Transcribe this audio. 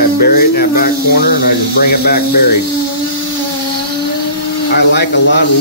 I bury it in that back corner and I just bring it back buried. I like a lot of